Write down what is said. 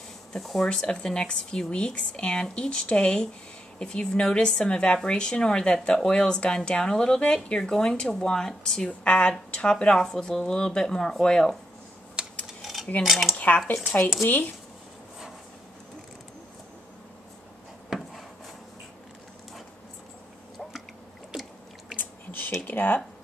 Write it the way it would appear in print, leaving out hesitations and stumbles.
the course of the next few weeks. And each day, if you've noticed some evaporation or that the oil's gone down a little bit, you're going to want to top it off with a little bit more oil. You're going to then cap it tightly. And shake it up.